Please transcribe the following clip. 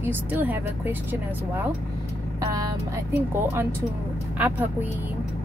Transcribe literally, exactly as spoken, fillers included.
You still have a question as well, um, I think go on to apha kwi.